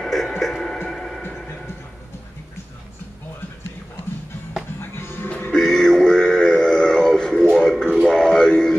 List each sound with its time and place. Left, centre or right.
0.0 s a sound: centre
0.8 s music: centre
4.7 s music: left
5.5 s music: centre